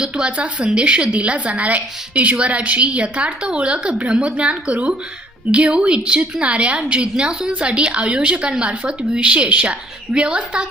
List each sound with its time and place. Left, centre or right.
0.3 s a woman's voice: right